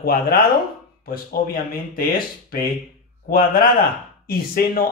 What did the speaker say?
Cuadrado, pues obviamente es P cuadrada. Y seno